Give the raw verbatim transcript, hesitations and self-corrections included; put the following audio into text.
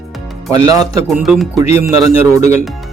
വല്ലാത്ത കുണ്ടും കുഴിയും നിറഞ്ഞ റോഡുകൾ.